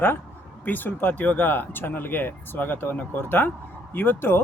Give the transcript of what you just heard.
Peaceful path ಯೋಗ ಚಾನಲ್ಗೆ ಸ್ವಾಗತವನ್ನು ಕೋರ್ತಾ ಇವತ್ತು.